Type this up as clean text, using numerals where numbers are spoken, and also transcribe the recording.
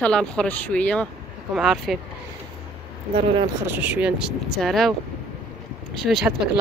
شاء الله نخرج شوية، راكم عارفين ضروري نخرجوا شوية نتساراو. شوفوا شحال تبارك الله.